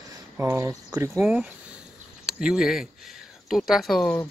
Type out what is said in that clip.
그리고 이후에 또 따서.